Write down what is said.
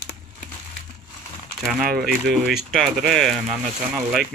Channel ಇದು ಇಷ್ಟ ಆದರೆ ನನ್ನ ಚಾನಲ್ ಲೈಕ್.